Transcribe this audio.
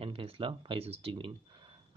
and फेसला physostigmine.